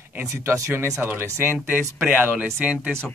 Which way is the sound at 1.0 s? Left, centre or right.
Right.